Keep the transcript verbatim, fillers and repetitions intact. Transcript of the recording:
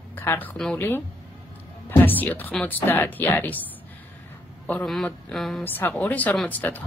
ქარხნული, ფასი ოთხმოცდაათი არის საყურის, ორმოცდათხუთმეტი.